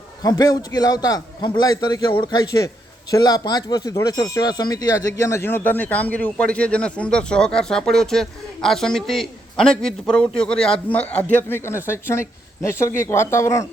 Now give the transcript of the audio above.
ખંભે ઉંચકી લાવતા ખંભલાઈ તરીકે ઓળખાય છે. છેલ્લા 5 વર્ષથી ધોળેશ્વર સેવા સમિતિ આ જગ્યાના જીર્ણોદ્ધારની કામગીરી ઉપાડી છે, જેને સુંદર સહકાર સાંપડ્યો છે. આ સમિતિ અનેકવિધ પ્રવૃત્તિઓ કરી આધ્યાત્મિક અને શૈક્ષણિક નૈસર્ગિક વાતાવરણ.